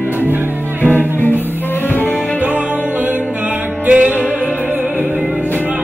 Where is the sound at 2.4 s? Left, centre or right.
Right.